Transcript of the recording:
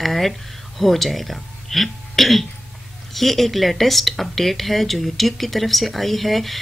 Add हो जाएगा। ये एक लेटेस्ट अपडेट है जो यूट्यूब की तरफ से आई है।